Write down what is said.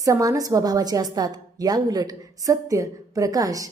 समान स्वभावाचे असतात. या उलट सत्य, प्रकाश.